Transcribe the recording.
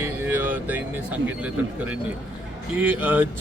ताईंनी सांगितले, तटकरेंनी, की.